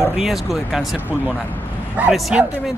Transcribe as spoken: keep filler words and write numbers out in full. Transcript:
Riesgo de cáncer pulmonar. Recientemente